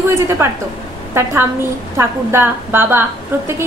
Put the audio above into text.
হয়ে যেতে পারতো। তার ঠাম্মি, ঠাকুরদা, বাবা প্রত্যেকেই।